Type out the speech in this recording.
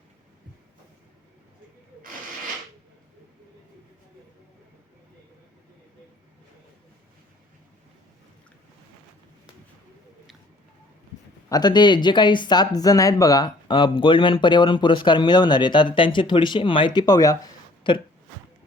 आता ते जे काही 7 जण आहेत बघा गोल्डमॅन पर्यावरण पुरस्कार मिळवणारे, तर आता त्यांची थोडीशी माहिती पाहूया. तर